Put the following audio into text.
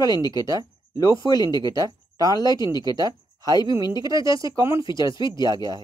Indicator, low fuel indicator, turn light indicator, high beam indicator जैसे common features भी दिया गया है।